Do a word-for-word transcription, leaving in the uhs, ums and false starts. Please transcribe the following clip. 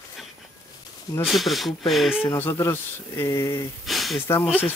No se preocupe, este, nosotros eh, estamos.